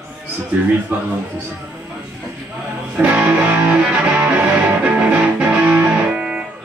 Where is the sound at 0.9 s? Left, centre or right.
Right.